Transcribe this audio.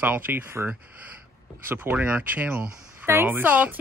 Salty for supporting our channel. Thanks, Salty.